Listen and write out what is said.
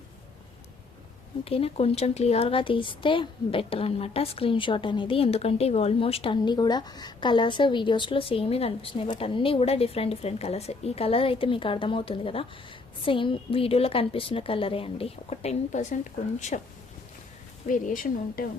ఓకేనా? కొంచెం క్లియర్గా తీస్తే బెటర్ అనమాట స్క్రీన్ షాట్ అనేది, ఎందుకంటే ఇవి ఆల్మోస్ట్ అన్నీ కూడా కలర్స్ వీడియోస్లో సేమే కనిపిస్తున్నాయి, బట్ అన్నీ కూడా different different colours. ఈ కలర్ అయితే మీకు అర్థమవుతుంది కదా, సేమ్ వీడియోలో కనిపిస్తున్న కలరే అండి. ఒక 10% కొంచెం వేరియేషన్ ఉంటే.